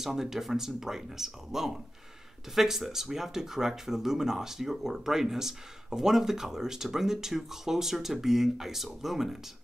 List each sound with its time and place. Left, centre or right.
0.0 s speech: centre